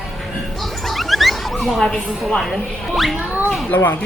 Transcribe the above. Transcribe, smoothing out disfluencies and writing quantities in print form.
ลอยไปบนสวรรค์เลย ระหว่างที่